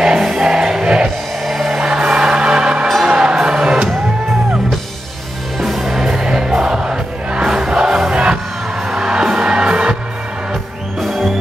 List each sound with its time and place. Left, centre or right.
0.0 s music: centre
0.8 s music: right
1.4 s music: centre
1.8 s music: centre
5.6 s music: centre
7.7 s choir: centre
8.1 s music: right
10.5 s music: centre